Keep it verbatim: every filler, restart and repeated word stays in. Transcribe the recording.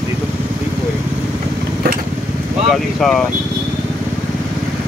Dito. Magaling sa.